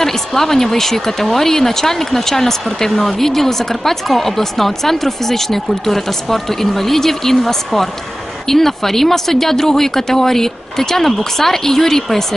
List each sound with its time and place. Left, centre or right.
0.0 s speech: centre